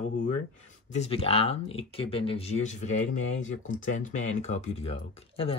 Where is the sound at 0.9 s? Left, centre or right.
Left.